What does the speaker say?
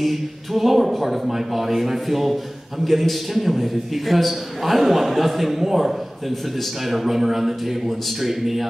To a lower part of my body, and I feel I'm getting stimulated because I want nothing more than for this guy to run around the table and straighten me out.